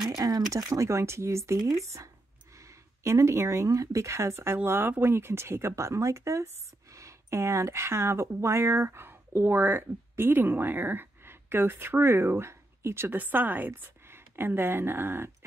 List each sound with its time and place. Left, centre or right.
0.2 s a sound: right
0.7 s speech: right
1.6 s speech: right
3.0 s speech: right
13.2 s a woman's voice: right